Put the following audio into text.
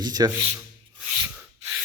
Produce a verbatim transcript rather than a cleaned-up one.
Widzicie?